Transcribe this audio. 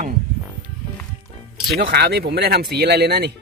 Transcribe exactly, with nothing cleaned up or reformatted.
สีขาวๆนี่ผมไม่ได้ทำสีอะไรเลยนะนี่